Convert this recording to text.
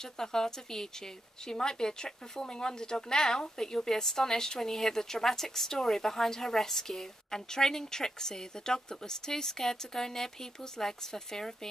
The heart of YouTube. She might be a trick-performing wonder dog now, but you'll be astonished when you hear the dramatic story behind her rescue. And training Trixie, the dog that was too scared to go near people's legs for fear of being